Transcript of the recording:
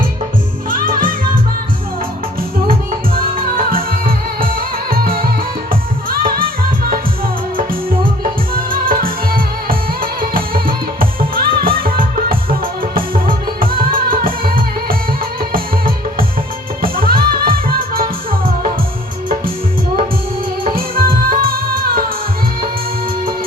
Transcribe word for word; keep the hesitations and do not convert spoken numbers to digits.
ভালোবাসো তুমি মরে, ভালোবাসো তুমি মরে, ভালোবাসো তুমি মরে, ভালোবাসো তুমি মরে।